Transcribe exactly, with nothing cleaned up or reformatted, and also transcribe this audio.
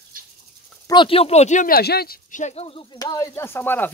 Prontinho, prontinho, minha gente. Chegamos no final aí dessa maravilha.